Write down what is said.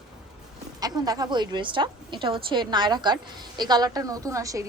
এখন দেখাবো এই ড্রেসটা, এটা হচ্ছে নায়রা কাট। এই কালারটা নতুন আসে।